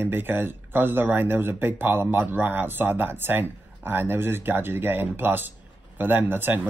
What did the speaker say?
Because of the rain, there was a big pile of mud right outside that tent, and there was this gadget to get in. Plus, for them, the tent